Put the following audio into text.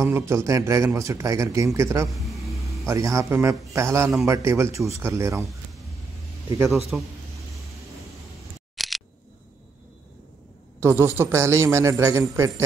हम लोग चलते हैं dragon versus tiger game की तरफ और यहाँ पे मैं पहला number table choose कर ले रहा हूँ। ठीक है दोस्तों, तो दोस्तों पहले ही मैंने ड्रैगन पे।